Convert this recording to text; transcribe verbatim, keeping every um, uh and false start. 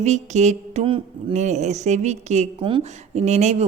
கேட்டும் செவி கேட்கும் நினைவு.